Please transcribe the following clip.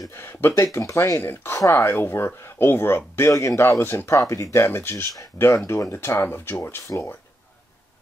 But they complain and cry over $1 billion in property damages done during the time of George Floyd.